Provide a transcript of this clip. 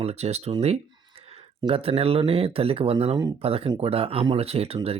అమలు చేస్తుంది. గత నెలలోనే తల్లికి వందనం పథకం కూడా అమలు చేయటం జరిగింది.